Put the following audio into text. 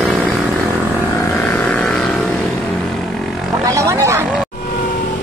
Pangalawa na yan.